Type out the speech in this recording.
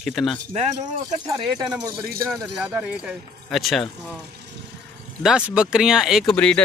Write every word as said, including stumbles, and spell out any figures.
कितना? मैं दोनों इकट्ठा रेट है ना, मुड़ ब्रीडर का ज्यादा रेट है। अच्छा। हाँ। दस बकरियां, एक ब्रीडर।